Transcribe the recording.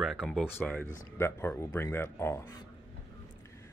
Rack on both sides. That part will bring that off.